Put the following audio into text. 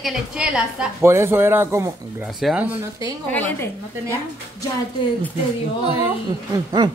Que le eché la sal. Por eso era como... Gracias. Como no tengo, caliente. No tenemos. Ya te dio el...